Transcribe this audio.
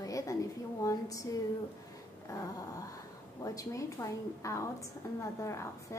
It, and if you want to watch me trying out another outfit.